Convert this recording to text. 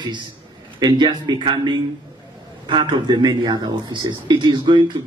Office and just becoming part of the many other offices. It is going to